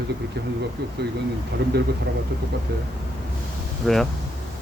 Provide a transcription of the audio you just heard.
그렇게 하는 수밖에 없어. 이건 다른 밸브 달아봤자 똑같아. 그래요?